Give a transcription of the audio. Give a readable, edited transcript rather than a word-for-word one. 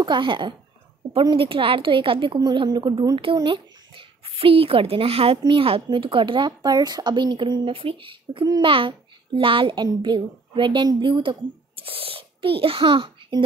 चुका है, ऊपर में दिख रहा है। तो एक आदमी को हम लोग को ढूंढ के उन्हें फ्री कर देना। हेल्प मी तो कर रहा है, पर अभी नहीं करूँगी मैं फ्री, क्योंकि मैं लाल and blue, red and blue तो हाँ इन।